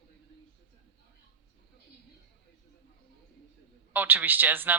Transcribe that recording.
Oczywiście, znam.